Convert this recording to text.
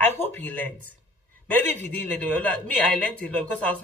I hope he learned. Maybe if he didn't learn, me, I learned a lot because I was.